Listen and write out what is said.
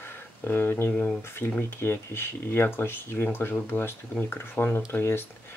nie wiem, filmiki, jakieś jakość dźwięku, żeby była z tego mikrofonu, to jest.